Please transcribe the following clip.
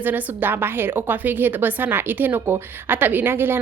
जणसुद्धा बाहेर कॉफी घेत बसा ना, इथे नको. आता वीणा गेल्या.